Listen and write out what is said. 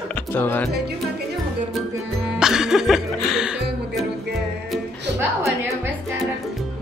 Tuh kan. Baju pakainya megar-megar. Megar-megar. Ke bawah deh sampai sekarang.